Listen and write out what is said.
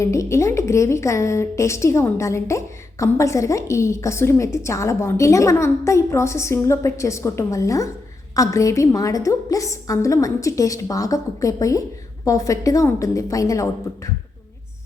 అండి. ఇలాంటి గ్రేవీ టేస్టీగా ఉండాలంటే కంపల్సరిగా ఈ కసూరి మేతి చాలా బాగుంటుంది. ఇలా మనం అంతా ఈ ప్రాసెస్ సిమ్లో పెట్టి చేసుకోవటం వల్ల ఆ గ్రేవీ మాడదు, ప్లస్ అందులో మంచి టేస్ట్ బాగా కుక్ అయిపోయి పర్ఫెక్ట్గా ఉంటుంది ఫైనల్ అవుట్పుట్.